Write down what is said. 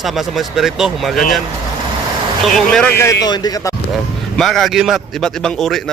Sama sa mga espiritu, mga ganyan. So kung meron ka ito, hindi ka Oh. Mga kagimat, iba't ibang uri na.